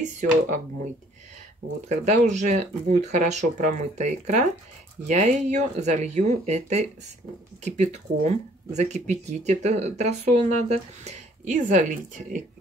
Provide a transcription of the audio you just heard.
Все обмыть. Вот, когда уже будет хорошо промыта икра, я ее залью этой кипятком. Закипятить этот рассол надо и залить.